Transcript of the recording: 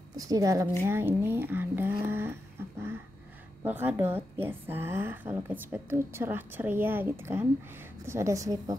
Terus di dalamnya ini ada apa, polkadot biasa. Kalau Kate Spade tuh cerah ceria gitu kan. Terus ada slip.